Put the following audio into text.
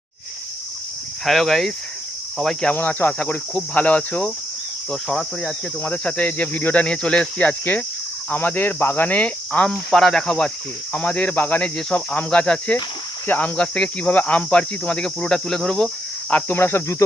Hello guys, সবাই কেমন আছো? আশা করি খুব ভালো আছো। তো সরাসরি আজকে তোমাদের সাথে যে ভিডিওটা নিয়ে চলে এসেছি, আজকে আমাদের বাগানে আম পাড়া দেখাবো। আজকে আমাদের বাগানে যেসব আম গাছ আছে, সে আম গাছ থেকে কিভাবে আম পাড়ছি তোমাদেরকে পুরোটা তুলে ধরবো। আর তোমরা সব জুতো